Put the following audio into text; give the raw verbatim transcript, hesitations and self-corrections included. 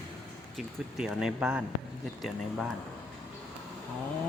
กินก๋วยเตี๋ยวในบ้านก๋วยเตี๋ยวในบ้าน อ๋อ